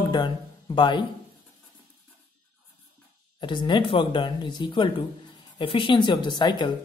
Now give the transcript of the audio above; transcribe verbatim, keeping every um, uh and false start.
Done by, that is net work done is equal to efficiency of the cycle.